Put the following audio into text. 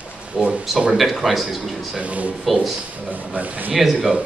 Or sovereign debt crisis, we should say, not all defaults, about 10 years ago.